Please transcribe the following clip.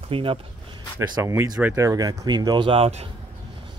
Clean up. There's some weeds right there. We're gonna clean those out.